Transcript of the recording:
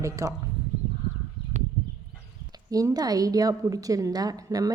கிடைக்கும். இந்த ஐடியா பிடிச்சிருந்தா நம்ம